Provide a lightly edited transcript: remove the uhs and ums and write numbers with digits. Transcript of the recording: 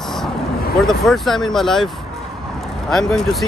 For the first time in my life, I'm going to see.